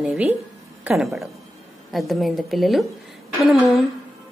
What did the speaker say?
అనేవి కనబడవు. అర్థమైందా పిల్లలు? మనము